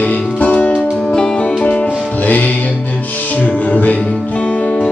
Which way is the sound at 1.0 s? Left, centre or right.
Centre.